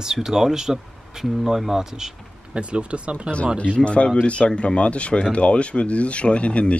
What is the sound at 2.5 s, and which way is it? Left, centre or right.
Speech, right.